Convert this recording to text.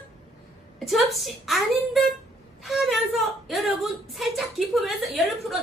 접시 아닌 듯 하면서 여러분 살짝 깊으면서 열을 풀어.